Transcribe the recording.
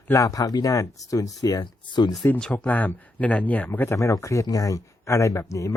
ลาภวินาศสูญเสียสูญสิ้นโชคลาภดังนั้นเนี่ยมันก็จะให้เราเครียดง่ายอะไรแบบนี้